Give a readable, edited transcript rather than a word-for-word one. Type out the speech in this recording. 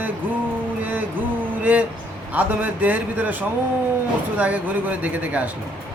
ঘুরে ঘুরে আদমের দেহের ভিতরে সমস্ত জায়গায় ঘুরে ঘুরে দেখে দেখে আসলো।